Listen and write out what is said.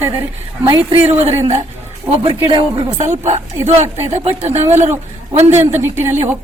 ಇದ್ದಾರೆ. ಮೈತ್ರಿ ಇರುವುದರಿಂದ ಒಬ್ಬರ ಕಡೆ ಒಬ್ರಿಗೆ ಸ್ವಲ್ಪ ಇದು ಆಗ್ತಾ ಇದೆ. ಬಟ್ ನಾವೆಲ್ಲರೂ ಒಂದೇ ಅಂತ ನಿಟ್ಟಿನಲ್ಲಿ ಹೋಗ್ತಾ.